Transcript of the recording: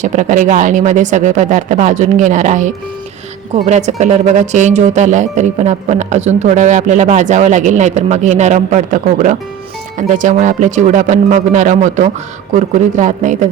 अशा प्रकारे गाळणीमध्ये सगळे पदार्थ भाजून घेणार आहे. खोबऱ्याचा कलर बघा चेंज होत आला आहे, तरी पण आपण अजून थोडा वेळ आपल्याला भाजावं लागेल, नाहीतर मग हे नरम पडतं खोबरं आणि त्याच्यामुळे आपला चिवडा पण मग नरम होतो, कुरकुरीत राहत नाही. तर.